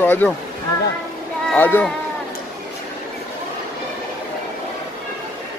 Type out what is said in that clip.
आ जाओ, आ जाओ।